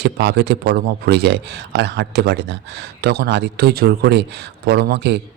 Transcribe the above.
পা পেতে পরমা পড়ে যায় আর হাঁটতে পারে না। তখন আদিত্যই জোর করে পরমাকে।